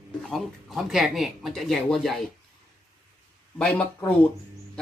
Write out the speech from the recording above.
หอมแขกนี่มันจะใหญ่หัวใหญ่ ใบมะกรูด